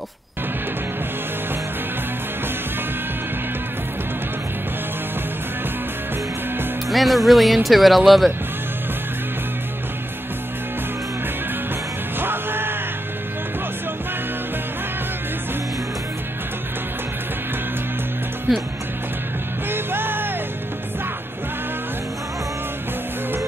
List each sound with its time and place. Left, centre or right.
6.9 s speech: centre
12.2 s music: right
18.5 s music: centre
19.7 s music: right